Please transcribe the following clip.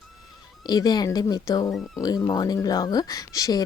ఇదే అండి మీతో ఈ morning vlog share.